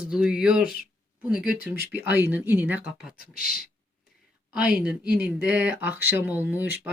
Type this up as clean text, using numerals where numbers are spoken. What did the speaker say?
Duyuyor. Bunu götürmüş bir ayının inine kapatmış. Ayının ininde akşam olmuş.